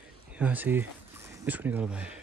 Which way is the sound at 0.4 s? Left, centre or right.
Centre.